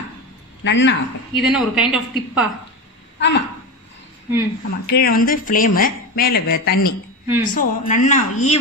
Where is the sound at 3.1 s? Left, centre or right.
Left.